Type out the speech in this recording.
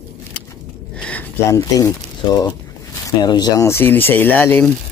Planting. So, meron siyang sili sa ilalim.